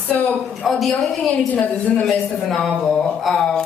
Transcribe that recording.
So the only thing you need to know, this is in the midst of a novel.